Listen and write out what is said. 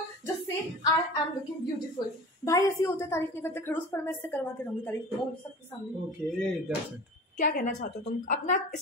Just say I am looking beautiful. भाई ऐसी होते तारीफ नहीं करते खड़ूस, पर मैं इससे करवा के रहूंगी तारीफ, बोल सबके सामने। Okay, that's it. क्या कहना चाहते हो तुम अपना?